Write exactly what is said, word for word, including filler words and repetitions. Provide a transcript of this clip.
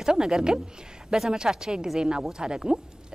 ነገር ግን በተመቻቸ ጊዜና ቦታ ደግሞ።